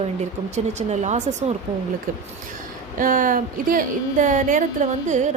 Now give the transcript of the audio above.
வேண்டியிருக்கும். சின்ன சின்ன லாஸஸும் இருக்கும் உங்களுக்கு. இதே இந்த நேரத்தில் வந்து.